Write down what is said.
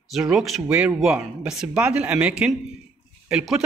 The rocks were warm. بس في بعض الأماكن الكتل.